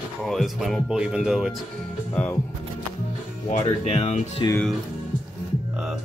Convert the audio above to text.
Alcohol is flammable, even though it's watered down to